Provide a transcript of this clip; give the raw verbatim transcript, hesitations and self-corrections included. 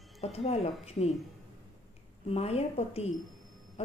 ଅଥବା ଲକ୍ଷ୍ମୀ, ମାୟାପତି।